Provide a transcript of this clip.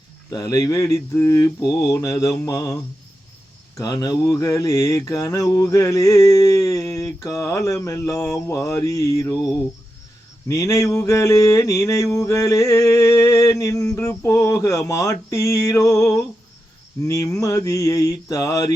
தலைவெடித்து போனதம்மா. கனவுகளே கனவுகளே காலமெல்லாம் வாரீரோ, நினைவுகளே நினைவுகளே நின்று போக மாட்டீரோ, நிம்மதியை தாரி.